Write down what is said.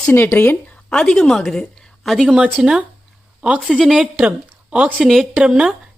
ஆக்சிஜனேற்ற எண் அதிகமாகுது. அதிகமாச்சுன்னா ஆக்சிஜனேற்றம், ஆக்சிஜனேற்றம்னா